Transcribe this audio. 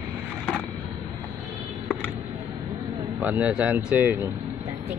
Umpannya cancing. Cancing.